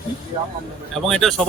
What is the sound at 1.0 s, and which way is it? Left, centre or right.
Speech, centre.